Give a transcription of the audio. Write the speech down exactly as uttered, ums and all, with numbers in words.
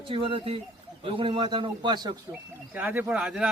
પચીસ વર્ષથી જોગણી માતાનો ઉપાસક છું કે આજે પણ હાજરા.